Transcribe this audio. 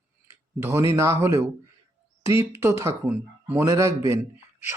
ধনী না হলেও তৃপ্ত থাকুন। মনে রাখবেন।